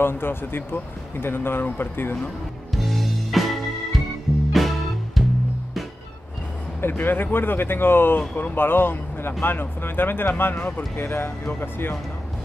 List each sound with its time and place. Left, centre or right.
0.0 s speech: left
2.7 s music: centre
6.8 s speech: left